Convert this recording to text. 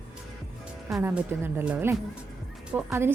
കാണാൻ പറ്റുന്നുണ്ടല്ലോ അല്ലേ? അപ്പോൾ അതിന്.